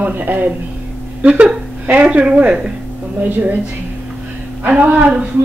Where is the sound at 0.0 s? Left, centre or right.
Right.